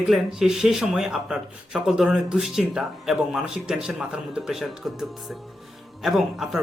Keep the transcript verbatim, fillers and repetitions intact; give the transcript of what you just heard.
দেখলেন সে সেই সময় আপনার সকল ধরনের দুশ্চিন্তা এবং মানসিক টেনশন মাথার মধ্যে প্রেশার করতেছে এবং আপনার।